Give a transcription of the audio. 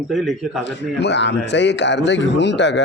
कोणताही लेखी कागद नाही. मग आमचा एक अर्ज घेऊन टाका.